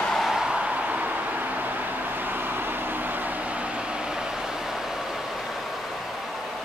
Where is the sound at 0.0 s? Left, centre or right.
Centre.